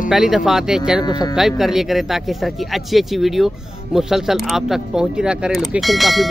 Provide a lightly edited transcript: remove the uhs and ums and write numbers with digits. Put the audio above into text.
पहली दफ़ा आते हैं, चैनल को सब्सक्राइब कर लिया करें ताकि इस तरह की अच्छी अच्छी वीडियो मुसलसल आप तक पहुंचती रहा करे। लोकेशन काफ़ी।